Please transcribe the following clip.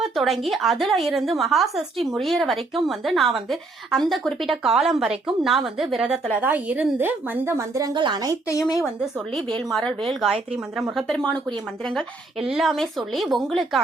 தொடங்கி அதுல இருந்து மகாசஷ்டி முடியிற வரைக்கும் வந்து நான் வந்து அந்த குறிப்பிட்ட காலம் வரைக்கும் நான் வந்து விரதத்துல தான் இருந்து வந்த மந்திரங்கள் அனைத்தையுமே வந்து சொல்லி வேல்மாறல், வேல் காயத்ரி மந்திரம், முருகப்பெருமானுக்குரிய மந்திரங்கள் எல்லாமே சொல்லி உங்களுக்கு.